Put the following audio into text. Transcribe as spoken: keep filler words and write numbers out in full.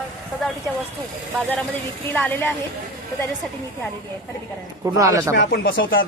सजावटीच्या वस्तू बाजारामध्ये विक्रीला आलेल्या आहेत, तर त्याच्यासाठी मी इथे आलेली आहे खरेदी करायला. कुठून आलात आपण? आपण बसवतात.